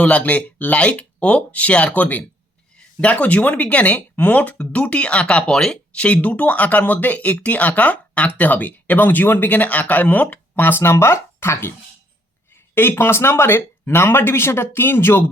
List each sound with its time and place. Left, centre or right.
0.0 s speech: centre
12.7 s speech: left